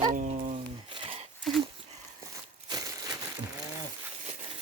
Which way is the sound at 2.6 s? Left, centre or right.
Centre.